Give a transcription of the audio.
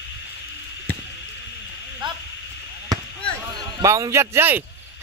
Bóng giật dây.